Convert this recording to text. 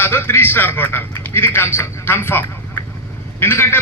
కాదు, 3 star hotel. ఇది confirm. ఎందుకంటే.